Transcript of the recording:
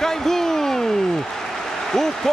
Pacaembu. O